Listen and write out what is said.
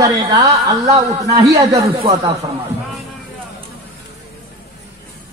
करेगा अल्लाह उतना ही अजर उसको अता फरमाएगा।